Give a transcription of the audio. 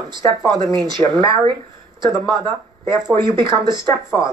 Stepfather means you're married to the mother, therefore you become the stepfather.